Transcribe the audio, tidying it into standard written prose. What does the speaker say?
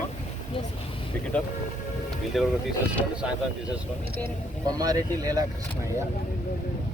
Pick it up. వీళ్ళ దగ్గర కూడా తీసేసుకోండి, సాయంత్రం తీసేసుకోండి. కొమ్మారెడ్డి లీలాకృష్ణయ్య.